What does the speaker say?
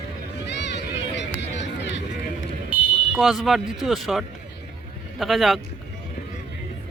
কসবার দ্বিতীয় শট, দেখা যাক।